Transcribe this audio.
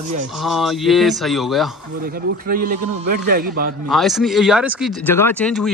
हाँ ये सही हो गया। वो देखा अभी उठ रही है लेकिन बैठ जाएगी बाद में। हाँ इसमें यार इसकी जगह चेंज हुई।